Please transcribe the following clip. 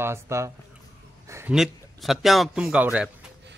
वास्ता। नहीं सत्यम, अब तुम गाओ रैप।